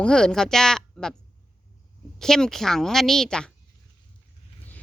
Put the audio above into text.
เหินเขาจะแบบ เข้มแข็งอันนี้จ้ะ